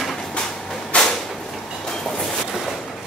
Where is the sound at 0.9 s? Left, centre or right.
Left.